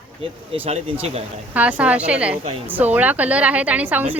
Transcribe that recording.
ये 350 का है. हा 600ला आहे. 16 कलर आहेत आणि साऊंड.